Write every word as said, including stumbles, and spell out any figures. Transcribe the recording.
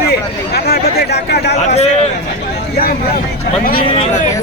આગળ બધે ડાકા ડાલવા. આજે મંદી.